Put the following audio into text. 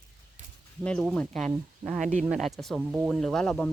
ไม่รู้เหมือนกันนะคะ ดินมันอาจจะสมบูรณ์หรือว่าเราบำ